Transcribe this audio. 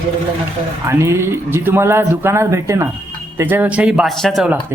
आणि जी तुम्हाला दुकानात भेटते ना, त्याच्यापेक्षा ही बादशाह चव लागते.